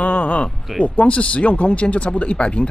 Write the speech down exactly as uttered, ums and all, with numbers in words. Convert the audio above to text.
嗯，对。我光是使用空间就差不多一百平。